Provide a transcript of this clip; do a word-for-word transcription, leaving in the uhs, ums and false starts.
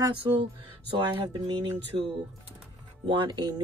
Hassle. So I have been meaning to want a new